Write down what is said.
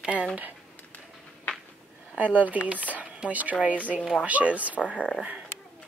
And I love these moisturizing washes for her.